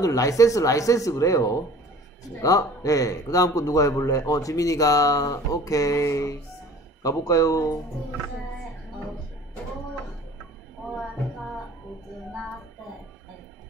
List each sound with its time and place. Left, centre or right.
0.0 s speech: left